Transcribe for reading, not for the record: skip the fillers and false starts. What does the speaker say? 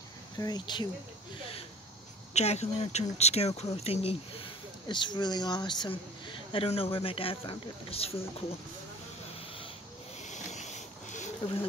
Very cute jack-o'-lantern scarecrow thingy. It's really awesome. I don't know where my dad found it, but it's really cool. I really